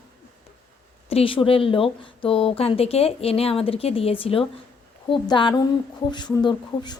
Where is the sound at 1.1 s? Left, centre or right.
Left.